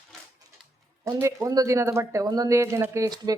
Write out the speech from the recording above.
ಒಂದೇ ಒಂದು ದಿನದ ಬಟ್ಟೆ ಒಂದೊಂದೇ ದಿನಕ್ಕೆ ಎಷ್ಟು ಬೇಕು.